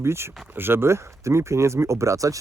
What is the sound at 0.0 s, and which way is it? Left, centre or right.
Speech, right.